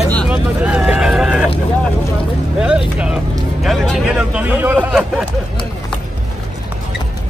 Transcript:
Ya le chingué el tobillo.